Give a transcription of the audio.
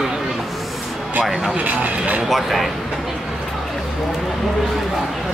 ก้อยครับ เดี๋ยวบ่พอใจ